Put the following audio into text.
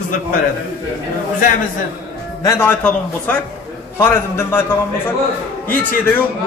Qizdirib beradi. Üzerimizni ne aytadigan bo'lsak, Xorazmda aytadigan bo'lsak, hech yerda yo'q.